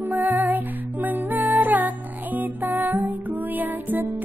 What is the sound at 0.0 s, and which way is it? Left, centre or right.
Music, right.